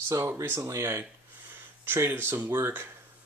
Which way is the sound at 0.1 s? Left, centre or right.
Right.